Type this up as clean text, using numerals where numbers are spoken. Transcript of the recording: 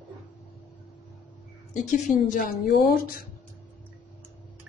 2 fincan yoğurt.